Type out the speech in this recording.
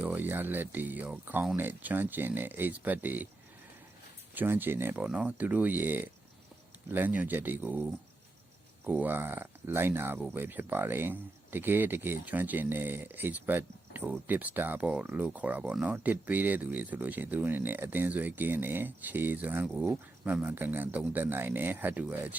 ရောရလဒ်တွေရောကောင်းတဲ့ကျွမ်းကျင်တဲ့ expert တွေကျွမ်းကျင်တဲ့ပေါ့နော်သူတို့ရဲ့လမ်းညွှန်ချက်တွေကိုကိုကလိုက်နာဖို့ပဲဖြစ်ပါတယ်တကယ်တကယ်ကျွမ်းကျင်တဲ့ expert ဟို tipster ပေါ့လို့ခေါ်တာပေါ့နော်။ Tip ပေးတဲ့သူတွေဆိုလို့ရှိရင်သူတို့အနေနဲ့အသင်းစွဲကင်းတယ်ခြေစွမ်းကိုမှန်မှန်ကန်ကန်သုံးသပ်နိုင်တယ် head to head။